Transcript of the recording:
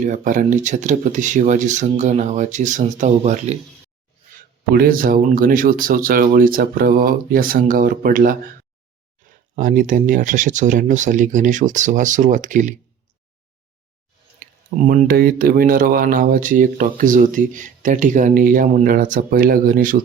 व्यापाऱ्यांनी छत्रपती शिवाजी संघ नावाची संस्था उभारली. पुढे जाऊन गणेशोत्सव चळवळीचा प्रभाव या संघावर पडला आणि त्यांनी 1894 साली गणेश उत्सवास सुरुवात केली. मंडईत मिनर्वा नावाची एक टॉकीज होती. त्या ठिकाणी या मंडळाचा पहिला गणेश.